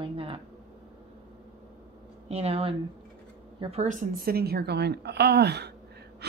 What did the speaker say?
That. You know, and your person's sitting here going, oh,